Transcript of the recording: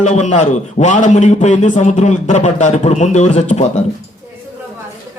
ఉన్నారు. వాడ మునిగిపోయింది, సముద్రంలో నిద్రపడ్డారు. ఇప్పుడు ముందు ఎవరు చచ్చిపోతారు?